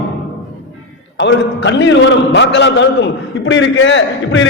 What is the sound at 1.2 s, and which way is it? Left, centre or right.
A man's voice, left.